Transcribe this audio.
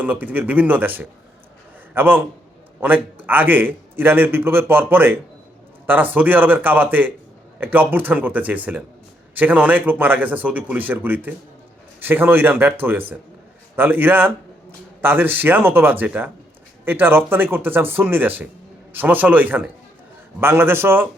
জন্য পৃথিবীর বিভিন্ন দেশে। এবং অনেক আগে ইরানের বিপ্লবের পরপরে তারা সৌদি আরবের কাবাতে একটি অভ্যুত্থান করতে চেয়েছিলেন, সেখানে অনেক লোক মারা গেছে সৌদি পুলিশের গুলিতে, সেখানেও ইরান ব্যর্থ হয়েছে। তাহলে ইরান তাদের শিয়া মতবাদ যেটা, এটা রপ্তানি করতে চান সুন্নি দেশে। সমস্যা হলো এখানে। বাংলাদেশও।